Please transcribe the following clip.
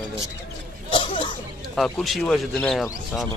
كلشي واجد هنايا الخوت.